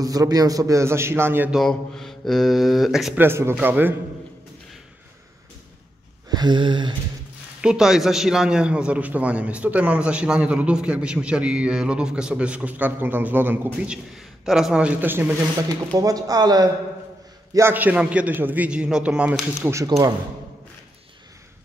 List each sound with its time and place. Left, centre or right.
0.0 s a man's voice: right
1.6 s speech: centre
3.2 s a man's voice: right
6.2 s a sound: right
7.6 s a man's voice: centre; by 13.6 s right
13.8 s a man's voice: centre; by 15.3 s right
15.9 s speech: right
17.6 s a man's voice: right